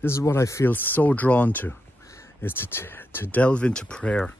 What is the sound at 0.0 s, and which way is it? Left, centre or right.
Speech, left.